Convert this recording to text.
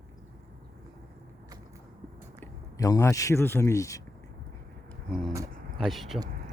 영화 시루섬이 아시죠?